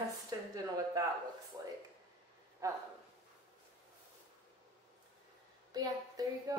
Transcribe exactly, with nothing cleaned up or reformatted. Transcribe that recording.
Interested in what that looks like. Um, but yeah, there you go.